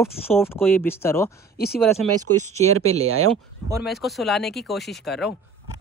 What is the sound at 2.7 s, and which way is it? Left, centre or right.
Speech, right.